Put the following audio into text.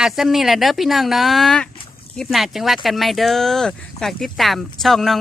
ซ้ำนี่แหละเด้อพี่น้องเนาะคลิปหน้าจังว่ากันใหม่เด้อฝากติดตามช่องน้อง